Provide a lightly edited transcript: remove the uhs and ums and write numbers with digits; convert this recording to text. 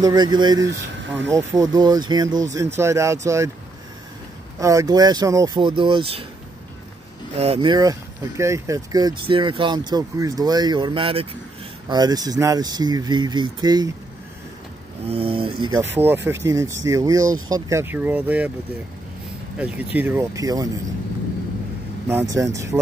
The regulators on all four doors, handles inside, outside. Glass on all four doors. Mirror, okay, that's good. Steering column, tilt, cruise, delay, automatic. This is not a CVVT. You got four 15-inch steel wheels. Hubcaps are all there, but they're, as you can see, they're all peeling and nonsense.